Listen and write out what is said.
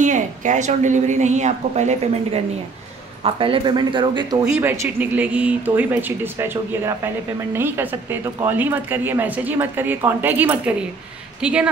है, cash on delivery नहीं है, आपको पहले पेमेंट करनी है। आप पहले पेमेंट करोगे तो ही बेडशीट निकलेगी, तो ही बेडशीट डिस्पैच होगी। अगर आप पहले पेमेंट नहीं कर सकते तो कॉल ही मत करिए, मैसेज ही मत करिए, कॉन्टैक्ट ही मत करिए, ठीक है ना।